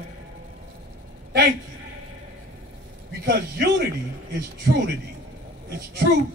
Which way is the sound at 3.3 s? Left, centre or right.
Right.